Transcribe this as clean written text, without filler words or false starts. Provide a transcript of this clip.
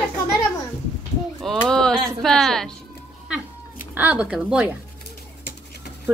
Kameraman. Oo, süper. Heh. Al bakalım boya.